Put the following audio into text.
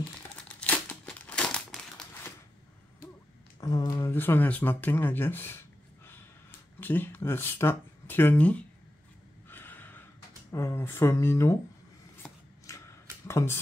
This one has nothing, I guess. Okay, let's start. Tierney, Firmino,